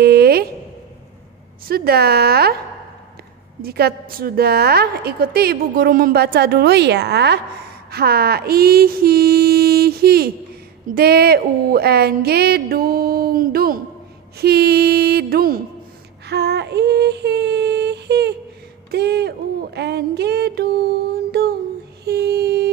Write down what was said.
Sudah? Jika sudah, ikuti Ibu Guru membaca dulu ya. H I H H D U N G dung dung hidung. H I H H D U N G dung dung.